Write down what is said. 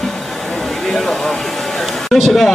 ದೇಶದ.